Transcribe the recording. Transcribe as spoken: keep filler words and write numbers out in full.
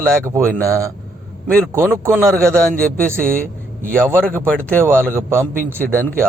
లేకపోయినా మీరు కొనుక్కున్నారు కదా అని చెప్పేసి ఎవరికి పడితే వాళ్ళకి పంపించడానికి.